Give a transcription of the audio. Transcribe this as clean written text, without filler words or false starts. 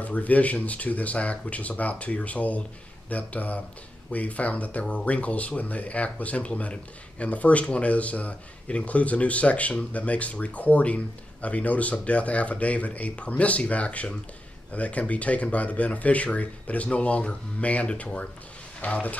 Revisions to this act, which is about 2 years old, that we found that there were wrinkles when the act was implemented. And the first one is it includes a new section that makes the recording of a notice of death affidavit a permissive action that can be taken by the beneficiary, but is no longer mandatory. The